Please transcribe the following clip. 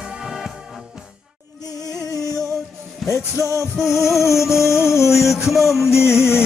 Diyor, etrafımı yıkmam diyor.